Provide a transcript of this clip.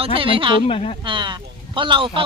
ใช่ไหมคะ มันคุ้มนะฮะ เพราะเราเฝ้า